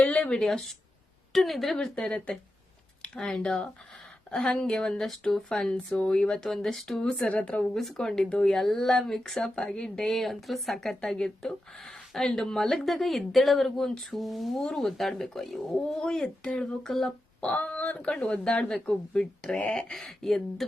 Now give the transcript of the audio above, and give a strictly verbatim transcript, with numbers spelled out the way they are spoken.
ಬಿಡಿ, ಅಷ್ಟು ನಿದ್ರೆ ಬರ್ತಾ ಇರತ್ತೆ. ಆ್ಯಂಡ್ ಹಾಗೆ ಒಂದಷ್ಟು ಫನ್ಸು, ಇವತ್ತು ಒಂದಷ್ಟು ಸರ್ ಹತ್ರ ಉಗಿಸ್ಕೊಂಡಿದ್ದು ಎಲ್ಲ ಮಿಕ್ಸಪ್ ಆಗಿ ಡೇ ಅಂತೂ ಸಖತ್ತಾಗಿತ್ತು. ಆ್ಯಂಡ್ ಮಲಗ್ದಾಗ ಎದ್ದೇಳೋವರೆಗೂ ಒಂಚೂರು ಒದ್ದಾಡಬೇಕು, ಅಯ್ಯೋ ಎದ್ದೇಳ್ಬೇಕಲ್ಲಪ್ಪ ಅನ್ಕೊಂಡು ಒದ್ದಾಡಬೇಕು. ಬಿಟ್ಟರೆ ಎದ್ದು.